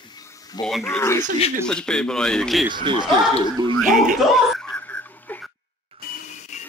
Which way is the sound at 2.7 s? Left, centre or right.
Centre.